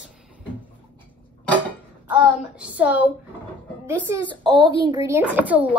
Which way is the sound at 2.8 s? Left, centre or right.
Centre.